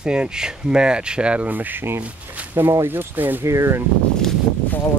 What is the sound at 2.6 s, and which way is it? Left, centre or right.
Speech, right.